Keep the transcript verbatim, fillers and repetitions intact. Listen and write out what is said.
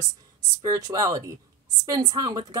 Spirituality. Spend time with God.